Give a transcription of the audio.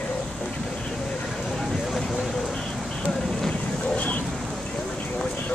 Which can significantly damage windows, siding, and vehicles. Damaging wind.